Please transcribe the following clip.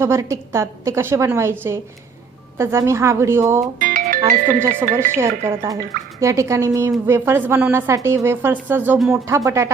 टिकतात ते कसे बनवायचे त्याचा मी हा व्हिडिओ आज तुमच्यासोबत शेअर करत आहे. या ठिकाणी मी वेफर्स बनवण्यासाठी वेफर्सचा जो मोठा बटाटा.